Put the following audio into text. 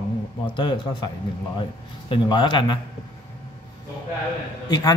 มอเตอร์ก็ใส่ 100ใส่100แล้วกันนะ อีกอัน